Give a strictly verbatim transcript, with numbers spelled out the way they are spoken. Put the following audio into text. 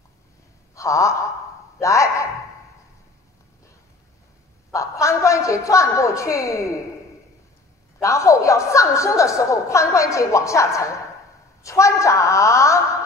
好，来，把髋关节转过去，然后要上升的时候，髋关节往下沉，穿掌。